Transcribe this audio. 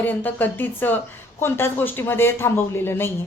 कधीच कोणत्याच गोष्टीमध्ये थांबवलेलं नाही आहे.